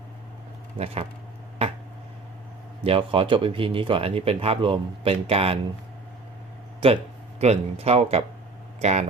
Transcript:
นะครับอ่ะ เดี๋ยวขอจบ EP นี้ก่อน อันนี้เป็นภาพรวมเป็นการ เกริ่นเข้ากับการ